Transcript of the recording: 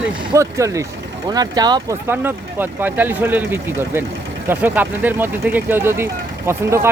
45। ওনার চাওয়া 55, 45 হলে উনি বিক্রি করবেন। দর্শক, আপনাদের মধ্যে থেকে কেউ যদি পছন্দ করেন।